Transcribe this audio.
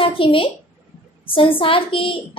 साखी में संसार की